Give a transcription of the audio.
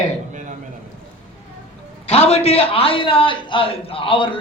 కాబట్టి ఆయన అవర్.